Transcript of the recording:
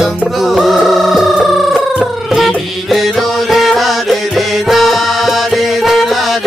Re ro re ra re re ra re re ra.